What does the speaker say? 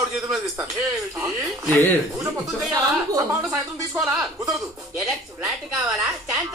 చేతుల మీద ఇస్తాను. పూజ పొద్దున్న చేయాలా? సంభావన సాయంత్రం తీసుకోవాలా? కుదరదు. డీలక్స్ ఫ్లాట్ కావాలా?